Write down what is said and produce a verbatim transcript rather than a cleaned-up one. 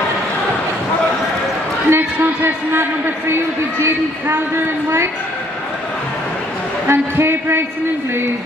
Next contest on mat number three will be Jaden Calder in white and Kay Bryson in blue.